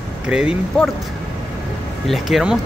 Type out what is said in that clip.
Credimport. Y les quiero mostrar.